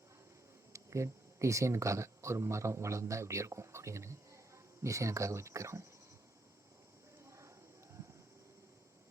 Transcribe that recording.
இது டிசைனுக்காக ஒரு மரம் வளர்ந்தால் எப்படி இருக்கும் அப்படிங்கிறது டிசைனுக்காக வச்சுக்கிறோம்.